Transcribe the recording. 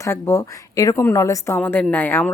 থাকবো এরকম নলেজ তো আমাদের নাই। আমরা।